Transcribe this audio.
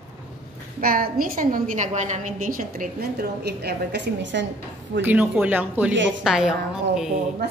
But minsan, ma'am, ginagawa namin din siyang treatment room if ever kasi minsan full. Kinukulang, fully booked tayo. Ma'am. Okay. Opo. Mas